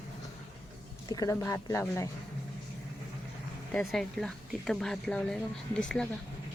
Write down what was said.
तिकडं भात लावलाय त्या साईडला, तिथं भात लावलाय बघा, दिसला का?